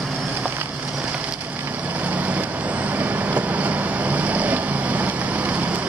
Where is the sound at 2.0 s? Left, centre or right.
Right.